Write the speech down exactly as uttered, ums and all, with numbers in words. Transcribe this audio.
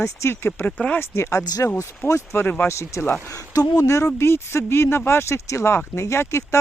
Настільки прекрасні, адже Господь створив ваші тіла. Тому не робіть собі на ваших тілах ніяких там.